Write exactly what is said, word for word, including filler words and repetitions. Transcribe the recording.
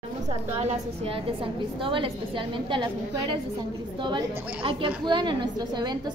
A toda la sociedad de San Cristóbal, especialmente a las mujeres de San Cristóbal, a que acudan a nuestros eventos.